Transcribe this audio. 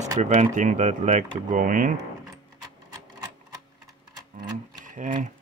Preventing that leg to go in. Okay.